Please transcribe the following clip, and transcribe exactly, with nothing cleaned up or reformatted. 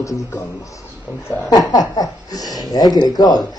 Di collo. Spontaneo. E anche le cose.